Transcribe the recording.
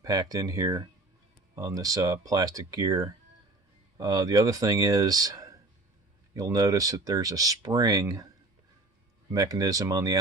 packed in here on this plastic gear. The other thing is, you'll notice that there's a spring mechanism on the